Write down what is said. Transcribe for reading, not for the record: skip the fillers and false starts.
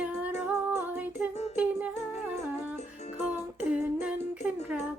อย่ารอให้ถึงปีหน้า ของอื่นนั้นขึ้นรา